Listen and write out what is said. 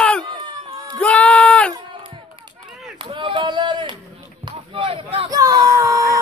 Γκολ!